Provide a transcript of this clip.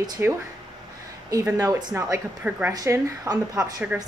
Too, even though it's not like a progression on the PopSugar.